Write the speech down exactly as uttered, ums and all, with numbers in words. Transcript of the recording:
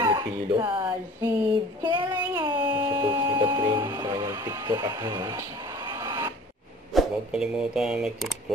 Ni Pilo. 'Cause she's killing it. Sa post ni Kathryn sa kanyang TikTok account. Huwag kalimutan mag-subscribe.